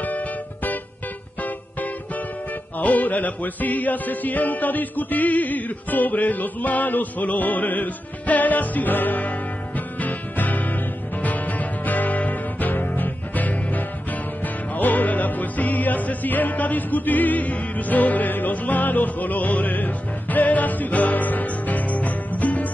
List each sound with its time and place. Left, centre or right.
2.8 s music: left